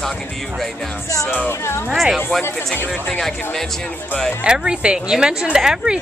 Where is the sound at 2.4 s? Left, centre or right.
Left.